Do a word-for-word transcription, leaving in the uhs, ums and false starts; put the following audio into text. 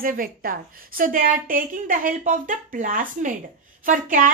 A vector. So they are taking the help of the plasmid for carrying.